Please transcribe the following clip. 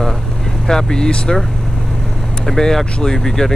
Happy Easter. I may actually be getting